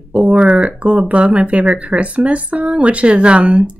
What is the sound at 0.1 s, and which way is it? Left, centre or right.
Speech, centre.